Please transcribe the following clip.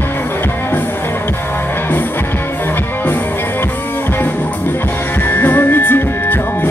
No, you didn't come.